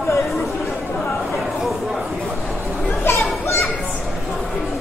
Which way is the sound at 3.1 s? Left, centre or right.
Left.